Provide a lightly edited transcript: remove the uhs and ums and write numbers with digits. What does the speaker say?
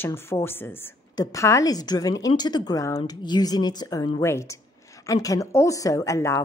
Forces. The pile is driven into the ground using its own weight and can also allow